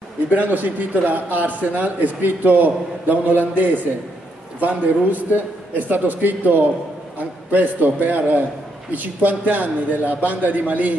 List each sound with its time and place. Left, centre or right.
0.3 s a man's voice: right